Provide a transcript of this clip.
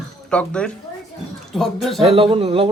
টক দইয়ের। টক দই। লবণ।